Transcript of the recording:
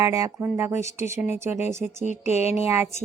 আর এখন দেখো স্টেশনে চলে এসেছি, ট্রেনে আছি।